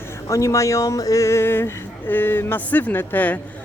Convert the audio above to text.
Oni mają masywne te.